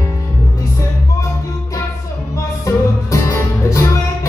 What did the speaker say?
He said, boy, you got some muscle that you ain't.